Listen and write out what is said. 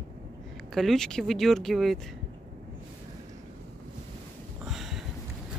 Колючки выдергивает.